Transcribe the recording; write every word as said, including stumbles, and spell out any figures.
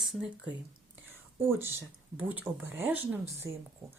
Лісники. Отже, будь обережним взимку.